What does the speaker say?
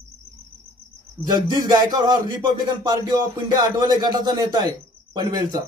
जगदीश गायकवाड हा Republican Party of India Athawale गटाचा नेता आहे पनवेलचा.